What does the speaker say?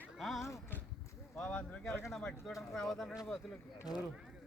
బాబు అందులోకి వెళ్ళకండి, మట్టి చూడడానికి రావద్దంటాడు బస్సులోకి. ఎవరు?